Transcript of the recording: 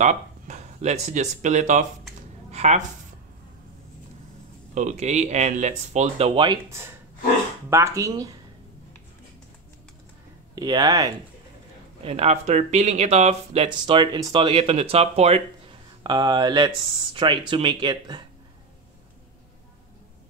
Top. Let's just peel it off half. Okay, and let's fold the white backing. Yan. And after peeling it off, let's start installing it on the top part. Let's try to make it.